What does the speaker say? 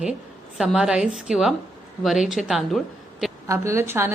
समा राईस किंवा वरईचे तांदूळ ते आपल्याला छान.